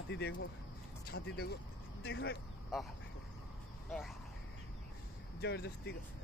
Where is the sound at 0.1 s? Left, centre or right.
Left.